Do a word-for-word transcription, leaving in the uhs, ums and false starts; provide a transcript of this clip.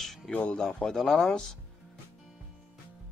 Yo'lidan foydalanamiz.